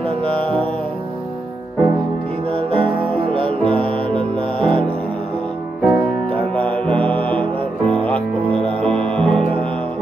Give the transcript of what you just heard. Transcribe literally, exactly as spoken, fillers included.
לה לה טינה לה לה לה לה לה לה לה לה לה לה רק פה לה לה.